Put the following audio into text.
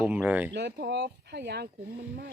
คุมเลย เลยพอผ้ายางขุมมันไหม้